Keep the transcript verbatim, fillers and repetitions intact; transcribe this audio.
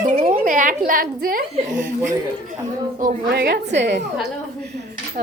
দম এক লাগছে। ও পড়ে গেছে।